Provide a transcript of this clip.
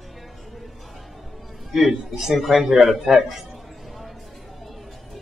Dude, this thing claims I got a text.